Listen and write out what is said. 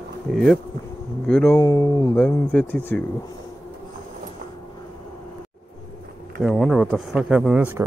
Yep, good old 1152. Yeah, I wonder what the fuck happened to this car.